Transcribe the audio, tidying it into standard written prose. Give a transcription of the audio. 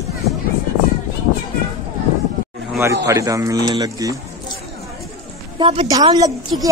हमारी पहाड़ी धाम मिलने लग गई। यहाँ पे धाम लग चुकी है।